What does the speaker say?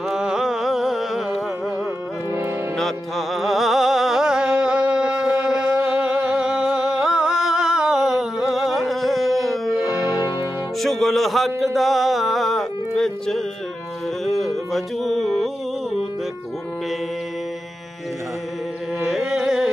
नाथा। शुगल हक दा विच वजूद कूके।